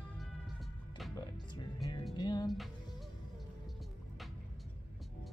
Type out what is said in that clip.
Go back through here again.